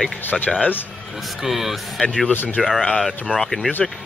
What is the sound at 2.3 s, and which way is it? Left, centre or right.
Speech, left.